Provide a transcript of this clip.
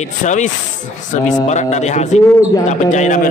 Servis berat dari Haziq. Tak berjaya.